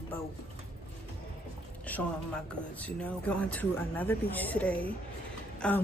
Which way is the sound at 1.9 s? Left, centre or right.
Centre.